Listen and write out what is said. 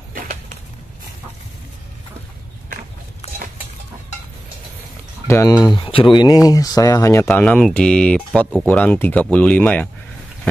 Dan jeruk ini saya hanya tanam di pot ukuran 35 ya.